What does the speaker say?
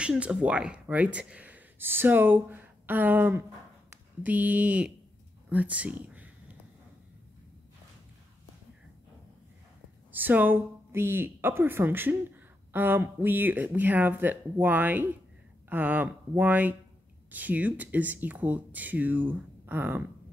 Of y, right? So let's see. So the upper function, we have that y cubed is equal to